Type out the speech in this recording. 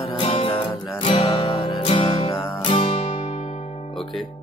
La la la la la. Okay.